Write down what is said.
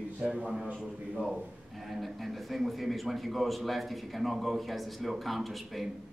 Everyone else was below. And the thing with him is when he goes left, if he cannot go, he has this little counter spin.